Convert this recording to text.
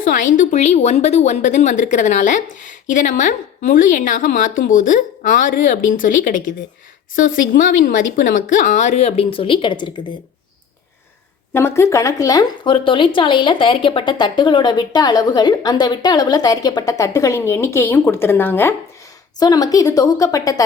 So 5.99ன்னு வந்திருக்கிறதுனால இதை நம்ம முழு எண்ணாக மாற்றும் போது 6 அப்படின்னு சொல்லி கிடைக்குது. ஸோ சிக்மாவின் மதிப்பு நமக்கு 6 அப்படின்னு சொல்லி கிடைச்சிருக்குது. நமக்கு கணக்கில் ஒரு தொழிற்சாலையில் தயாரிக்கப்பட்ட தட்டுகளோட விட்ட அளவுகள், அந்த விட்ட அளவில் தயாரிக்கப்பட்ட தட்டுகளின் எண்ணிக்கையும் கொடுத்துருந்தாங்க. ஸோ நமக்கு இது தொகுக்கப்பட்ட